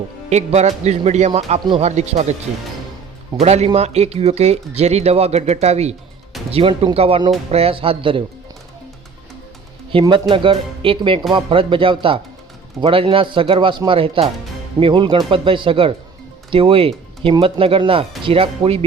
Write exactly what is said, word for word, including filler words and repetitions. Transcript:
એક ભારત ન્યૂઝ મીડિયામાં આપનું હાર્દિક સ્વાગત છે. વડાલીમાં એક યુવકે ઝેરી દવા ગટગટાવી જીવન ટૂંકાવવાનો પ્રયાસ હાથ ધર્યો. હિંમતનગર એક બેંકમાં ફરજ બજાવતા વડાલીના સગરવાસમાં રહેતા મેહુલ ગણપતભાઈ સગર, તેઓએ હિંમતનગરના ચિરાગપુરી.